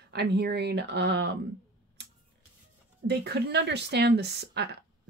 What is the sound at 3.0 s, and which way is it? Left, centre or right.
Speech, right.